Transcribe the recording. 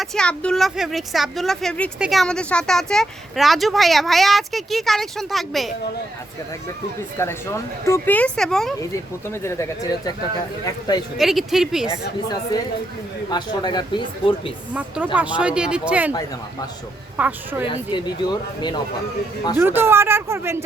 আছি Abdullah fabrics. Abdullah fabrics থেকে আমাদের সাথে আছে রাজু ভাইয়া। ভাইয়া, আজকে কি কালেকশন থাকবে? আজকে থাকবে two piece collection. Two piece এবং এই যে প্রথমে যেটা দেখাচ্ছি, এটা হচ্ছে একটাই শুধু। এটা কি থ্রি পিস? এক পিস আছে, 500 টাকা piece, four piece. মাত্র 500 দিয়ে দিচ্ছেন? পায়জামা 500। 500। আজকে ভিডিওর মেন অফার। দ্রুত অর্ডার করবেন।